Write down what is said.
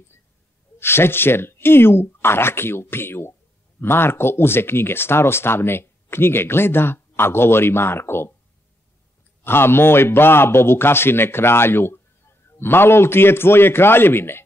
Šećer iju, a rakiju piju. Marko uze knjige starostavne, knjige gleda, a govori Marko. A moj babo Vukašine kralju, malo li ti je tvoje kraljevine?